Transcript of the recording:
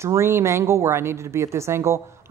Extreme angle where I needed to be at this angle.